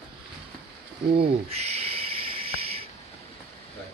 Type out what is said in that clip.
Ooh, shh.